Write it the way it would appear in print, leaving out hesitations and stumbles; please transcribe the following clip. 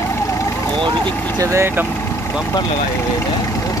और ऋतिक पीछे से बम्पर लगाए हुए हैं।